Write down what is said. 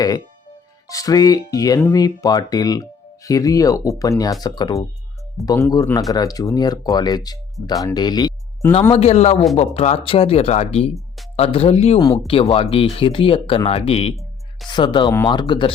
Shri NV. Patil, ಹಿರಿಯ ಉಪನ್ಯಾಸಕರು, ಬಂಗೂರ್ ನಗರ junior college, Dandeli. ನಮಗೆಲ್ಲ ಒಬ್ಬ ಪ್ರಾಚಾರ್ಯರಾಗಿ, ಅದರಲ್ಲಿಯೂ ಮುಖ್ಯವಾಗಿ ಹಿರಿಯಕ್ಕನಾಗಿ ಸದಾ ಮಾರ್ಗದರ್ಶನ.